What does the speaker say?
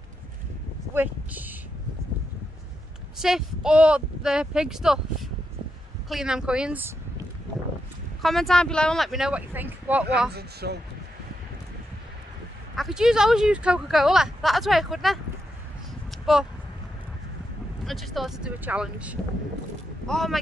Which Cif or the pig stuff clean them coins? Comment down below and let me know what you think. What? Hands and soap. I could always use Coca-Cola. That'd work, wouldn't it? But I just thought to do a challenge. Oh my